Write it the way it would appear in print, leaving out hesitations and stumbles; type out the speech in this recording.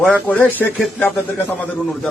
দয়া করে সেক্ষেত্রে আপনাদের কাছে আমাদের অনুরোধ।